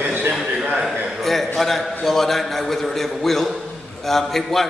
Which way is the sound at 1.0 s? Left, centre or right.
Centre.